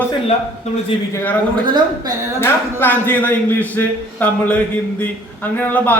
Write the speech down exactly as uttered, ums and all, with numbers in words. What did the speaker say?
ഇല്ല നമ്മൾ ജീവിക്കുക. കാരണം നമ്മൾ കൂടുതലും പെരേര ഞാൻ പ്ലാൻ ചെയ്യുന്ന ഇംഗ്ലീഷ്, തമിഴ്, ഹിന്ദി അങ്ങനെയുള്ള.